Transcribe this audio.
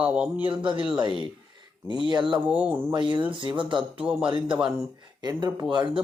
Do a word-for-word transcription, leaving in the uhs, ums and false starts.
இருந்ததில்லை. நீ அல்லவோ உண்மையில் சிவ தத்துவம் அறிந்தவன் என்று புகழ்ந்து.